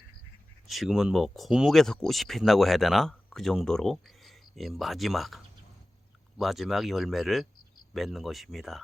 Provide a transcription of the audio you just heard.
지금은 뭐 고목에서 꽃이 핀다고 해야 되나? 그 정도로 마지막 열매를 맺는 것입니다.